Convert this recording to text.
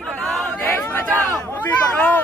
देश बचाओ, मोदी भगाओ।